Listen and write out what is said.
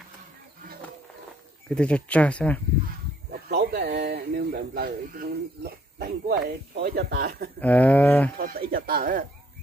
Cái tôi cho sao? Ờ.